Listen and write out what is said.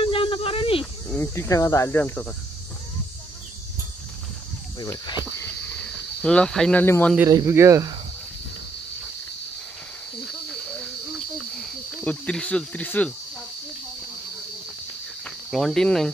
जानु पर्यो नि। टिकटकमा त हालिदिइहाल्छ त। ल फाइनल्ली मन्दिर आइपुग्यो। ऊ त्रिशूल, त्रिशूल घन्टी नै।